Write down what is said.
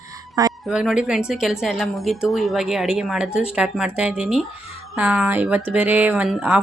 ಇವಾಗ ನೋಡಿ ಫ್ರೆಂಡ್ಸು, ಕೆಲಸ ಎಲ್ಲ ಮುಗೀತು. ಇವಾಗ ಅಡುಗೆ ಮಾಡೋದು ಸ್ಟಾರ್ಟ್ ಮಾಡ್ತಾಯಿದ್ದೀನಿ. ಇವತ್ತು ಬೇರೆ ಒಂದು ಹಾಫ್.